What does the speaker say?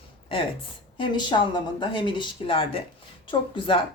Evet, hem iş anlamında hem ilişkilerde çok güzel.